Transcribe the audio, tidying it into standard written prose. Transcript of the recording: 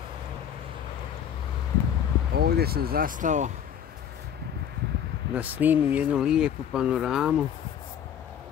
Ovdje sam zastao da snimim jednu lijepu panoramu.